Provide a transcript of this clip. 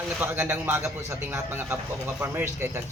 Napakagandang umaga po sa ating lahat mga kapwa ko ka-farmers. Kahit.